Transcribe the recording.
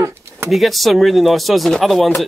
He gets some really nice toys, and other ones that